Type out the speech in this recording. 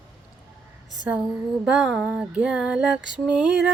Saubhagyalakshmi.